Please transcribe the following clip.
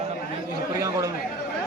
ಹಿಪ್ಪರಿಗಾಂಗೌಡನು.